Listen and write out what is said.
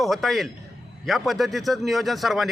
होता येईल या पद्धतीचंच नियोजन सर्वांनी.